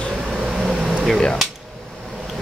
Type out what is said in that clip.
Yeah.